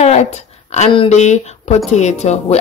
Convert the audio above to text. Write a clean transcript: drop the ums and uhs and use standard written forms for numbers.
Carrot and the potato, we